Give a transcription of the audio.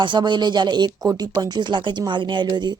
असा बैल आहे ज्याला 1 कोटी 25 लाखाची मागणी आली होती.